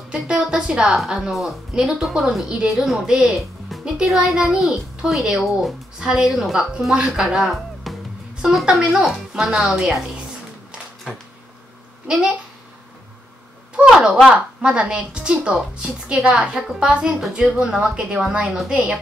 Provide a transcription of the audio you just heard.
絶対私ら寝るところに入れるので、寝てる間にトイレをされるのが困るから、そのためのマナーウェアです。はい。でね、ポアロはまだね、きちんとしつけが 100% 十分なわけではないので、やっ